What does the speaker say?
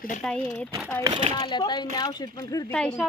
इकडे ताई आहेत. ताई पण आल्या, ताईने औषध पण खरेदी ताई. करून.